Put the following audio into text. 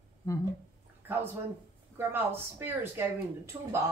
Because when Grandma Spears gave him the toolbox,